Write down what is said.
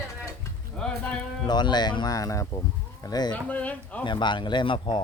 ร้อนแรงมากนะครับผมก็เลย แม่บ้านก็เลยมาพอ